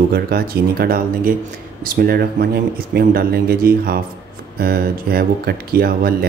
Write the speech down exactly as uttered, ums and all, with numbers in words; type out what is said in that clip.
Sugar का, चीनी का डाल देंगे। बिस्मिल्लाहिर्रहमानिर्रहीम। इसमें हम डाल लेंगे जी हाफ जो है वो कट किया हुआ।